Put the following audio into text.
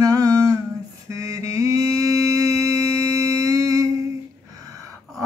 Nasri.